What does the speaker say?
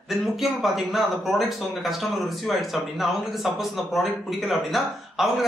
தென் முக்கியமா பாத்தீங்கன்னா அந்த ப்ராடக்ட்ஸ் உங்க கஸ்டமர் ரிசீவ் ஆயிடுச்சு அப்படின்னா அவங்களுக்கு சப்போஸ் அந்த ப்ராடக்ட் பிடிக்கல அப்படின்னா அவங்களுக்கு